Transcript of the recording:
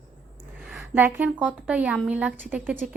দেখেন কতটা ইয়াম্মি লাগছে দেখতে চিকেন।